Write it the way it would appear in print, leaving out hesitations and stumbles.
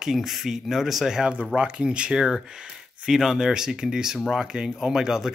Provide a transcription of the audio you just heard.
Feet. Notice I have the rocking chair feet on there so you can do some rocking. Oh my God, look.